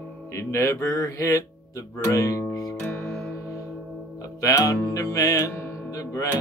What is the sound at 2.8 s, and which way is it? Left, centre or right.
Music, centre.